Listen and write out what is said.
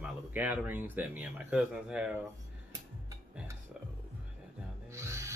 My little gatherings that me and my cousins have. And so put that down there.